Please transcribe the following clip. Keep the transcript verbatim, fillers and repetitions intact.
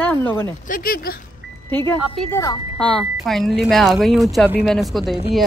हम लोगों ने, ठीक है। आप इधर आओ। हाँ, फाइनली मैं आ गई हूँ, चाबी मैंने उसको दे दी है।